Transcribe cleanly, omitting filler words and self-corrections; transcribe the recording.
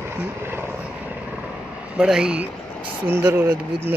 बड़ा ही सुंदर और अद्भुत।